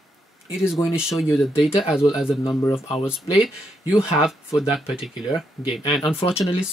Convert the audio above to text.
It is going to show you the data as well as the number of hours played you have for that particular game. And unfortunately,